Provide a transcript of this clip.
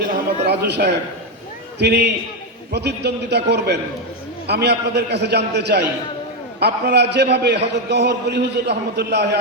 আহমদ রাজু সাহেব তিনি প্রতিদ্বন্দ্বিতা করবেন। আমি আপনাদের কাছে জানতে চাই, আপনারা যেভাবে হযরত গওহরপুরী হুজুর রহমতুল্লাহ।